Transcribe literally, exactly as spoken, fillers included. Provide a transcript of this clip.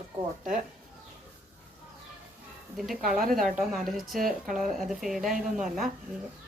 Coat. ഇതിന്റെ colour ഇതാട്ടോ, നരച്ച് colour, അത് ഫെയ്ഡായതൊന്നുമല്ല. ഈ.